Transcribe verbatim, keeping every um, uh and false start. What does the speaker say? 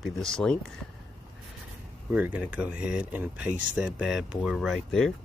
This link. We're gonna go ahead and paste that bad boy right there.